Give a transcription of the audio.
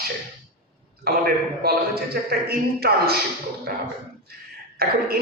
আমাদের বলা হয়েছে যে একটা ইন্টার্নশিপ করতে হবে। এখন।